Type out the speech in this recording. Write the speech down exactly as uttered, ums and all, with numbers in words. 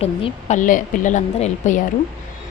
ఉంది. పల్లె పిల్లలందరూ వెళ్ళిపోయారు.